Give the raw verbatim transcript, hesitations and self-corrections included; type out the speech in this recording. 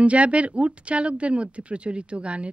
পাঞ্জাবের উট চালকদের মধ্যে প্রচলিত গানের।